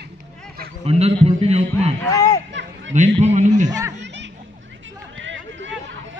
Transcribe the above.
Under 14 Yavatmal, 9 form आणून द्या.